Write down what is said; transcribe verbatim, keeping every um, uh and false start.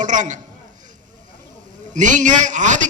சொல்றாங்க. நீங்க ஆதி.